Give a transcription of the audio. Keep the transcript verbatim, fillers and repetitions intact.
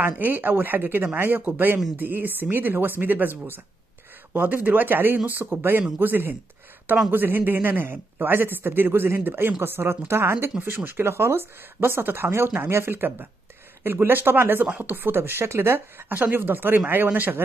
عن إيه؟ أول حاجة كده معايا كوباية من دقيق السميد اللي هو سميد البسبوسه، وهضيف دلوقتي عليه نص كوباية من جوز الهند. طبعا جوز الهند هنا ناعم، لو عايزه تستبدلي جوز الهند باي مكسرات متاحة عندك مفيش مشكلة خالص، بس هتطحنيها وتنعميها في الكبه. الجلاش طبعا لازم احطه في فوطه بالشكل ده عشان يفضل طري معايا وأنا شغالة.